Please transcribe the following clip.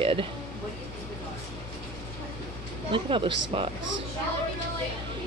Look at all those spots.